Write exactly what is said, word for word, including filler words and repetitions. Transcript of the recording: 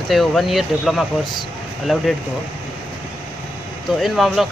One year diploma course allowed को। तो इन मामलों।